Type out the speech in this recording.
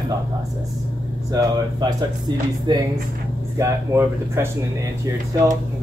Thought process. So if I start to see these things, he's got more of a depression and anterior tilt.